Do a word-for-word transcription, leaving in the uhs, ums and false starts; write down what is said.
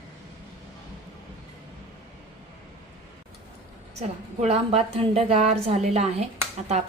चला, गुळांबा थंडगार झालेला आहे. आता आपण.